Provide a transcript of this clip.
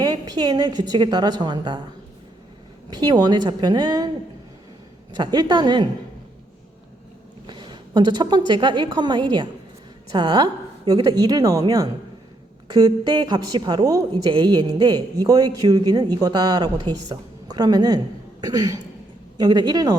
PN을 규칙에 따라 정한다. P1의 좌표는, 자, 일단은 먼저 첫 번째가 1,1이야. 자, 여기다 2를 넣으면 그때 값이 바로 이제 AN인데 이거의 기울기는 이거다라고 돼 있어. 그러면은 여기다 1을 넣으면